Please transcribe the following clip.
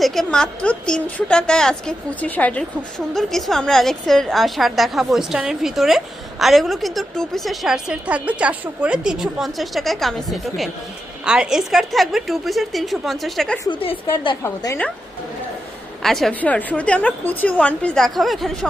থেকে মাত্র 300 টাকায় আজকে কুচি শার্টের খুব সুন্দর কিছু আমরা অ্যালেক্সের শার্ট দেখাবো ওয়েস্টার্নের ভিতরে। আর এগুলো কিন্তু টু পিসের শার্ট সেট থাকবে 400 করে, 350 টাকায় কামিজ সেট, ওকে। আর স্কার্ট থাকবে টু পিসের 350 টাকা। শুরুতে স্কার্ট দেখাবো, তাই না? আচ্ছা শিওর। শুরুতে আমরা কুচি ওয়ান পিস দেখাবো। এখানে।